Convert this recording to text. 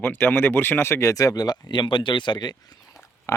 पण त्यामध्ये बुरशीनाशक घ्यायचं आहे आपल्याला M45 सारखे.